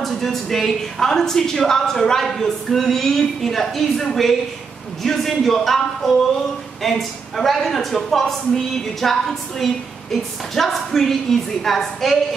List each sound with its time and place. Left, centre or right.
0.0 s speech: centre